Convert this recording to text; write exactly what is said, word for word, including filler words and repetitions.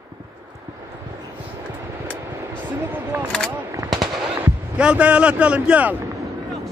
İkisini vurdular da. Gəl dəyələt bəlim, gəl.